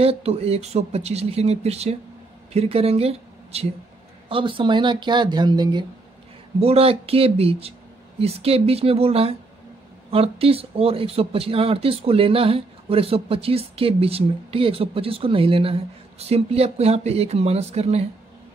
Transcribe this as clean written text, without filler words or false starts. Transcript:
तो 125 लिखेंगे फिर से, फिर करेंगे 6। अब समझना क्या है, ध्यान देंगे। बोल रहा है के बीच, इसके बीच में बोल रहा है 38 और 125, 38 को लेना है और 125 के बीच में, ठीक है, 125 को नहीं लेना है। तो सिंपली आपको यहाँ पे एक माइनस करने हैं।